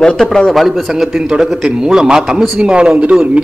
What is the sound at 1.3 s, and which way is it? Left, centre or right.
A man's voice, centre.